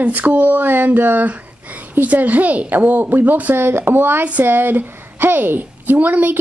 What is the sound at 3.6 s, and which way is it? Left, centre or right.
A child's voice, right.